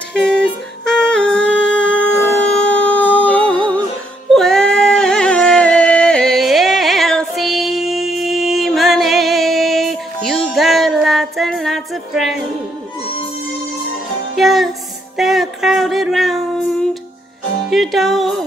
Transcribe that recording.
His own. Well, see money, you got lots and lots of friends. Yes, they're crowded round your door.